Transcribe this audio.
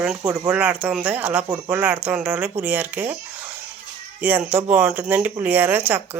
పొడి పొడి ఆడుతూ ఉంది. అలా పొడి పొడి ఆడుతూ ఉండాలి పులిహోరకి. ఇది ఎంతో బాగుంటుందండి పులిహోర. చక్కగా.